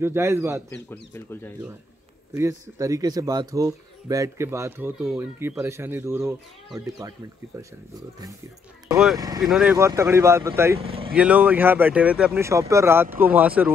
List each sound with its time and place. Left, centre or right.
0.0 s speech: centre
0.8 s speech: centre
2.3 s speech: centre
8.9 s speech: centre
10.8 s speech: right
11.1 s speech: centre